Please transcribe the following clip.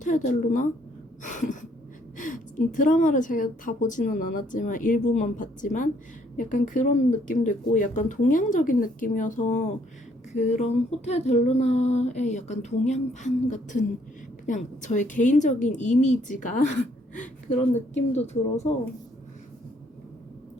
델루나? 드라마를 제가 다 보지는 않았지만 일부만 봤지만 약간 그런 느낌도 있고 약간 동양적인 느낌이어서 그런 호텔 델루나의 약간 동양판 같은 그냥 저의 개인적인 이미지가 그런 느낌도 들어서.